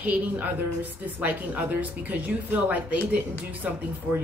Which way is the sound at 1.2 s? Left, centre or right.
Right.